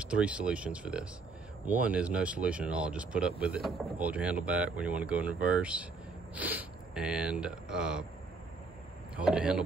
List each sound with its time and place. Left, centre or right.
0.0 s speech: centre
9.1 s speech: centre